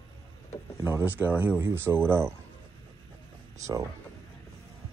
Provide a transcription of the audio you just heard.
You know, this guy right here, he was sold out. So.